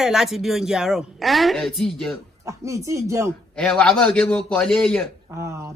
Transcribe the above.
Láti bí oúnjẹ àárọ̀. Ẹ tí ì jẹun. Mi ì tí ì jẹun. Ẹ wà mọ̀ kí mo pọ̀ léèyàn. Ah.